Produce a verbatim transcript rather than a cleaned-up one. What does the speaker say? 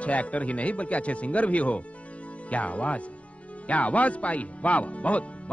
अच्छे एक्टर ही नहीं बल्कि अच्छे सिंगर भी हो। क्या आवाज है, क्या आवाज पाई है, वाह वाह, बहुत।